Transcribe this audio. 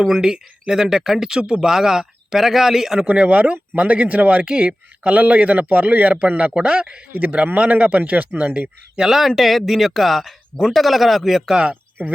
ఉండి లేదంటే కంటి చూపు బాగా పెరగాలి అనుకునేవారు, మందగించిన వారికి కళ్ళల్లో ఏదైనా పొరలు ఏర్పడినా కూడా ఇది బ్రహ్మాండంగా పనిచేస్తుందండి. ఎలా అంటే దీని యొక్క గుంటగలగరాకు యొక్క